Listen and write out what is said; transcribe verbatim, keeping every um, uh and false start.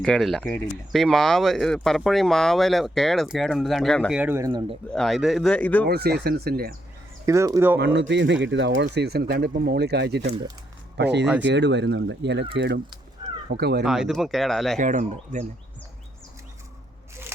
കേടില്ല. കേടില്ല. ഇപ്പം ഈ മാവ് ഏ, പലപ്പോഴും ഈ മാവിൽ കേട് കേടുണ്ട്, ദാണ്ട് കേടുണ്ട്. കേട് വരുന്നുണ്ട്. ആ ഇത് ഇത് ഇത് ഓൾ സീസൺസിന്റെ. ഇത് ഇത് മണ്ണുത്തിന്ന് കിട്ടിയത് ഓൾ സീസൺസ്. ദാണ്ട് ഇപ്പം മോളിൽ കായ്ച്ചിട്ടുണ്ട്. പക്ഷേ ഇതിന് കേട് വരുന്നുണ്ട്, ഇലക്കേടും ഒക്കെ വരുന്നുണ്ട്. ആ ഇതിപ്പം കേടാ അല്ലേ? കേടുണ്ട്, ഇതല്ലേ.